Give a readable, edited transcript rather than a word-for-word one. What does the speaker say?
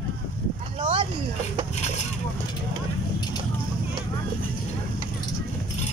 มันล้น